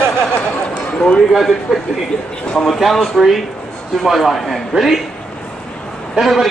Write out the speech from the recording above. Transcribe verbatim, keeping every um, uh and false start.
What were you guys expecting? On the count of three, to my right hand. Ready? Everybody.